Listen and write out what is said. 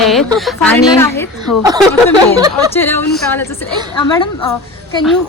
आहेत आणि आहेत. हो. तुम्ही चेहऱ्यावरून कळालंच असेल. Madam, can you